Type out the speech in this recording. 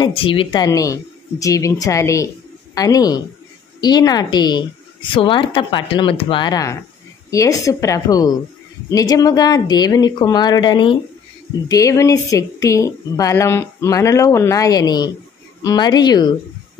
జీవితాన్ని జీవించాలి అని ఈనాటి సువార్త పఠనము ద్వారా యేసు ప్రభువు నిజముగా దేవుని కుమారుడని, దేవుని శక్తి బలం మనలో ఉన్నాయని మరియు.